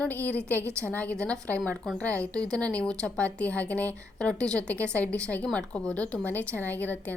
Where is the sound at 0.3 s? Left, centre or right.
Left.